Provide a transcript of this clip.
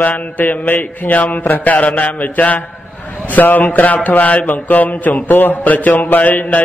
ន្ទាមិខ្ញុំព្រះករុណាម្ចាស់សូមក្រាបថ្វាយបង្គំចំពោះប្រជុំ3នៃ។